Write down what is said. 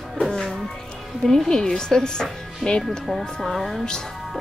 Have any of you used this? Made with whole flowers.